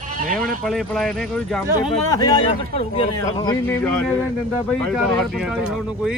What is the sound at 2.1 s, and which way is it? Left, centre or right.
A man's voice, centre.